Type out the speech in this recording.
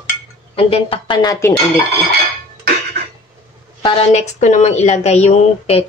And then, takpan natin ulit. Para next ko namang ilagay yung pechay.